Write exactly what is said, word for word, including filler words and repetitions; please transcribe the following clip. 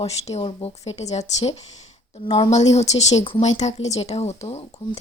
কষ্টে ওর বুক ফেটে যাচ্ছে। তো নর্মালি হচ্ছে সে ঘুমায় থাকলে যেটা হতো, ঘুম।